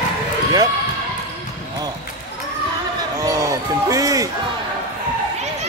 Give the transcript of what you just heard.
Yep. Oh, compete.